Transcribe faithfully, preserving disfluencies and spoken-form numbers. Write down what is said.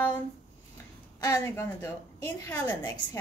And we're gonna do inhale and exhale.